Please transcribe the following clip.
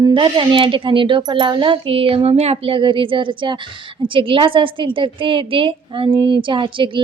सुंदर त्याने या ठिकाणी डोकं लावलं की मम्मी, आपल्या घरी जर चहाचे ग्लास असतील तर ते दे आणि चहाचे.